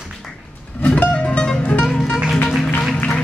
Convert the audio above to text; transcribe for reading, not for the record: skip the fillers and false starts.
(no speech)